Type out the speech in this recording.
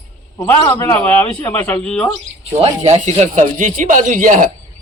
ઉભા રહો, પેલા આવી છે અમારે સબ્જી હો. જો જ્યાં શિખર સબ્જી ચી બાજુ જ્યાં.